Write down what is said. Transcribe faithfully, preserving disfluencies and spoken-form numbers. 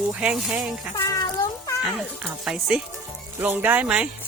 แห้งๆค่ะ ปลาลงไป อ่ะเอาไปสิ ลงได้ไหม